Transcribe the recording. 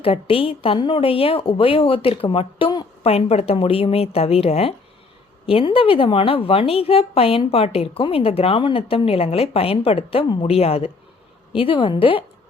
கட்டி தன்னுடைய உபயோகத்திற்கு மட்டும் பயன்படுத்த முடியுமே தவிர எந்த விதமான வணிக பயன்பாட்டிற்கும் இந்த கிராம நத்தம் நிலங்களை பயன்படுத்த முடியாது. இது வந்து.